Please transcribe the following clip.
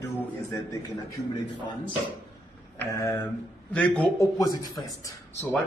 Do is that they can accumulate funds. They go opposite first. So what